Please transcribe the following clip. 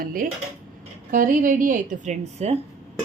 ಅಲ್ಲಿ ಕರಿ ರೆಡಿ ಆಯಿತು ಫ್ರೆಂಡ್ಸ್.